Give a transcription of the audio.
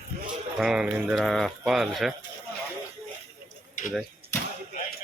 ધાણાની અંદર આ પાલ છે બધા.